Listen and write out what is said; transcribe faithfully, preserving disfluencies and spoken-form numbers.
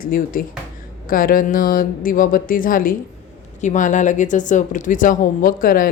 होती, कारण दिवाबत्ती झाली की मला लगेचच पृथ्वीचा होमवर्क करायला.